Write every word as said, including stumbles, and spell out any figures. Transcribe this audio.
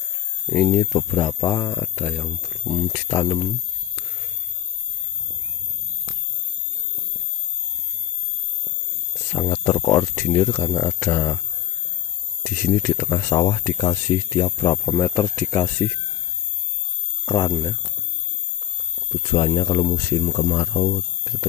Ini beberapa ada yang belum ditanam. Sangat terkoordinir karena ada di sini di tengah sawah dikasih tiap berapa meter dikasih keran ya. Tujuannya kalau musim kemarau.